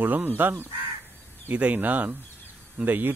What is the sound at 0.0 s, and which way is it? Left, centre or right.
Speech, right.